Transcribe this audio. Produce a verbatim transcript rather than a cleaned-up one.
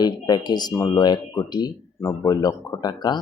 Package মূল্য এক কোটি নব্বই লক্ষ টাকা।